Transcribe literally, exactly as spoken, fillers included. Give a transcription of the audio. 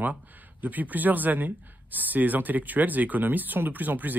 Depuis plusieurs années, ces intellectuels et économistes sont de plus en plus